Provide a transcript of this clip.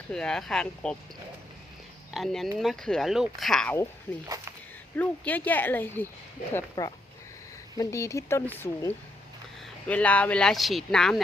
เขือคางกบ อันนั้นมะเขือลูกขาวนี่ ลูกเยอะแยะเลยนี่มะเขือเปราะ มันดีที่ต้นสูง เวลาฉีดน้ำเนี่ย